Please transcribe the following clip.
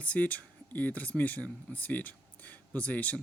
Switch і Transmission Switch Position.